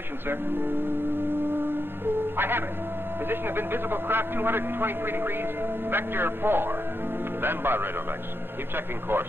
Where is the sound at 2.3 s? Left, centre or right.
Right.